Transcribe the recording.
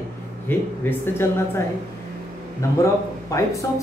हे व्यस्त चलनाचं आहे. Number of pipes of.